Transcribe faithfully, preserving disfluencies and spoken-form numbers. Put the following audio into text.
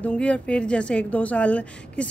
दूंगी और फिर जैसे एक दो साल किसी।